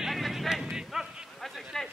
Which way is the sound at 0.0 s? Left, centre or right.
Centre.